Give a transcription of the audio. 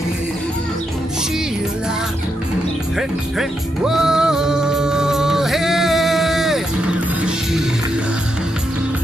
Sheila. Hey, hey, whoa, hey. Sheila.